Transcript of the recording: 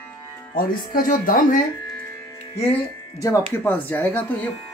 और इसका जो दाम है, ये जब आपके पास जाएगा तो ये